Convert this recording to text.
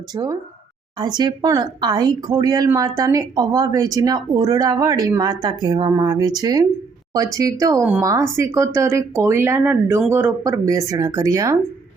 છો. આજે પણ આઈ ખોડિયાર માતાને અવાવેજના ઓરડાવાળી માતા કહેવામાં આવે છે. પછી તો મા સિકોતરે કોયલાના ડુંગર ઉપર બેસણા કર્યા.